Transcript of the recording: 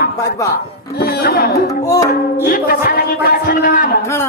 ବାଜବା। ଓ। ଇ କଥା ଲାଗି କହେସନ୍ ଗା ମାମୁ। କାଣା?